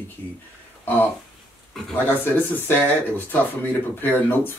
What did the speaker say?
Key. Like I said, this is sad. It was tough for me to prepare notes.